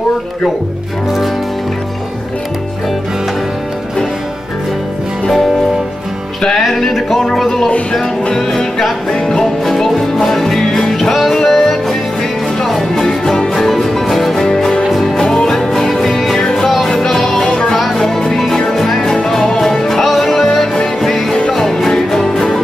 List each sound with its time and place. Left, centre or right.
6.6 s music: centre
13.2 s music: centre
16.9 s music: centre